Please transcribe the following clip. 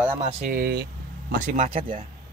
Masih macet ya.